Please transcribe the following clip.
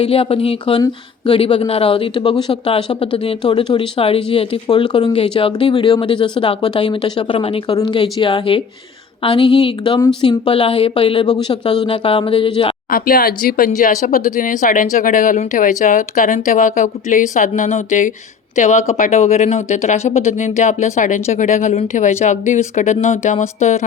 पहिले आपण ही खण घडी बघणार आहोत. इथे बघू शकता, अशा पद्धतीने थोडी थोडी साडी जी आहे ती फोल्ड करून घ्यायची. अगदी व्हिडिओमध्ये जसं दाखवत आहे मी तशाप्रमाणे करून घ्यायची आहे. आणि ही एकदम सिंपल आहे. पहिले बघू शकता, जुन्या काळामध्ये जे आपल्या आजी पणजी अशा पद्धतीने साड्यांच्या घड्या घालून ठेवायच्या, कारण तेव्हा का कुठलेही साधनं नव्हते, तेव्हा कपाटं वगैरे नव्हते. तर अशा पद्धतीने त्या आपल्या साड्यांच्या घड्या घालून ठेवायच्या. अगदी विस्कटत नव्हत्या, मस्त.